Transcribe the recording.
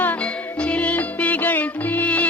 ശില്പികൾ.